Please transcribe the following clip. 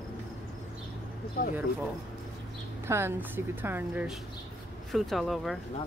Beautiful. Tons. You could turn. There's fruits all over.